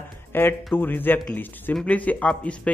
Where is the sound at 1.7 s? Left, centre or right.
Centre.